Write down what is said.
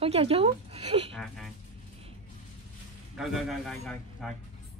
Con chào chú. À. Rồi rồi rồi rồi rồi rồi.